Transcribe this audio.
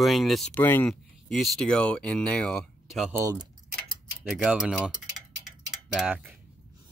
The spring used to go in there to hold the governor back.